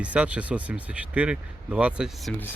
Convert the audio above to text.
674 20 70.